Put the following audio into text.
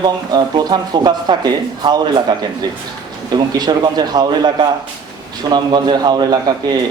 এবং প্রধান ফোকাস থাকে হাওর এলাকা কেন্দ্রিক, এবং কিশোরগঞ্জের হাওর এলাকা, সুনামগঞ্জের হাওর এলাকাকে